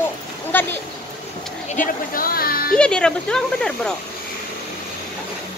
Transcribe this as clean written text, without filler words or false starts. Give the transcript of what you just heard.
Enggak di. Ya, direbus doang. Iya, direbus doang bener, Bro.